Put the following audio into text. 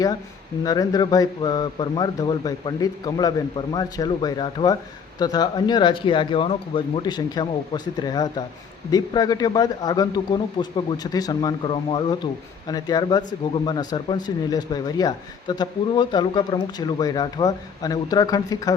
નરેન્દ્રભાઈ પરમાર, ધવલભાઈ પંડિત, કમળાબેન પરમાર, છેલુભાઈ રાઠવા તથા અન્ય રાજકીય આગેવાનો ખૂબ જ મોટી સંખ્યામાં ઉપસ્થિત રહ્યા હતા. દીપ પ્રાગટ્ય બાદ આગંતુકોનું પુષ્પગુચ્છથી સન્માન કરવામાં આવ્યું હતું અને ત્યારબાદ ઘોઘંબાના સરપંચ શ્રી નિલેશભાઈ વરિયા તથા પૂર્વ તાલુકા પ્રમુખ છેલુભાઈ રાઠવા અને ઉત્તરાખંડથી ખાસ